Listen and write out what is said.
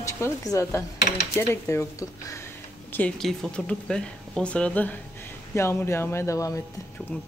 Çıkmadık ki zaten. Hani gerek de yoktu. Keyif keyif oturduk ve o sırada yağmur yağmaya devam etti. Çok mutlu.